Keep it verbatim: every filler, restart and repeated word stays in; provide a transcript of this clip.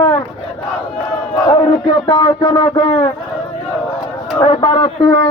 এই রুখে দাও জনগণ, এই ভারতীয়।